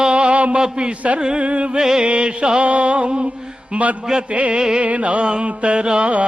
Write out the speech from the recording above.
సర్వేషాం మద్గతేనాంతరాత్మనా.